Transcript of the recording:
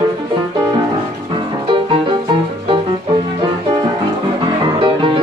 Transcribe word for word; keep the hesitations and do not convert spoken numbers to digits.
(no speech)